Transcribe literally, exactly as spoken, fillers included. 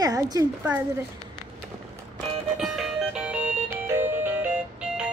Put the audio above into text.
Padre.